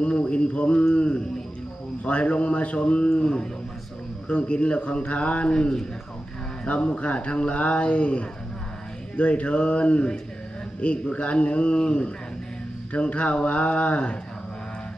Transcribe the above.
ໝູ່ອິນພົມ ຂໍໃຫ້ລົງມາຊົມ ເຄື່ອງກິນ ແລະ ຂອງທານ ກັບໝູ່ຂ້າທັງຫຼາຍດ້ວຍເທີ້ນ. ອີກປະການໜຶ່ງ ເຖິງຖ້າວ່າ